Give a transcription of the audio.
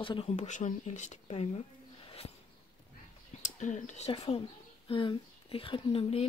Altijd nog een borstel en elastiek bij me. Dus daarvan. Ik ga nu naar beneden.